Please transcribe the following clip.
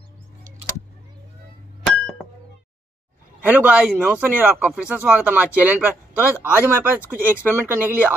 Hello guys, मैं हूं सनी और आपका फिर से स्वागत है हमारे चैनल पर। तो गाइस आज हमारे पास कुछ एक्सपेरिमेंट करने के लिए।